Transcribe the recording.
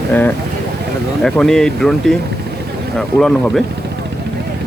এখনই এই ড্রোনটি উড়ানো হবে।